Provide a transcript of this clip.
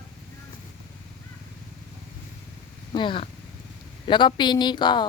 เนี่ยค่ะ แล้วก็ปีนี้ก็